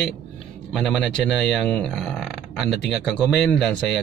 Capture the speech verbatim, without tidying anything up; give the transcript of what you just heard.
Mana-mana channel yang uh, anda tinggalkan komen dan saya.